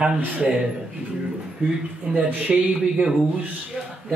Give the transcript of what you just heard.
Tankstell. Hüüt in dat schevige Huus.